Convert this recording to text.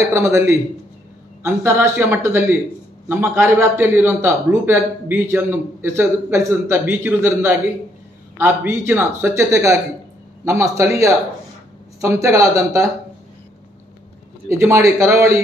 ಕಾರ್ಯಕ್ರಮದಲ್ಲಿ ಅಂತಾರಾಷ್ಟ್ರೀಯ ಮಟ್ಟದಲ್ಲಿ ನಮ್ಮ ಕಾರ್ಯವ್ಯಾಪ್ತಿಯಲ್ಲಿ ಇರುವಂಥ blue flag beach ಅನ್ನು ಹೆಸರು ಗಳಿಸಿದಂಥ ಬೀಚ್ ಇರುವುದರಿಂದಾಗಿ ಆ ಬೀಚಿನ ಸ್ವಚ್ಛತೆಗಾಗಿ ನಮ್ಮ ಸ್ಥಳೀಯ ಸಂಸ್ಥೆಗಳಾದಂಥ ಯಜಮಾಡಿ ಕರಾವಳಿ.